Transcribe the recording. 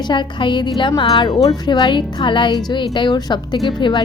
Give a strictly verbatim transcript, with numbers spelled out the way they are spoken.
আর খাইয়ে দিলাম। আর ওর ফেভারিট থালা এই যে, এটাই ওর সব থেকে ফেভারিট।